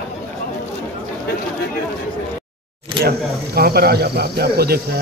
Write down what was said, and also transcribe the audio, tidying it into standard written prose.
कहाँ पर आज आप अपने आप को देख रहे हैं?